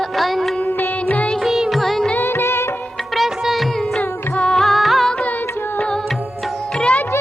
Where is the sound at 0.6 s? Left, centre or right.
Left.